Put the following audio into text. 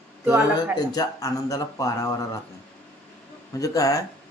तो आला खायला. तर त्यांच्या आनंदाला पारावारा राहत नाही. म्हणजे काय?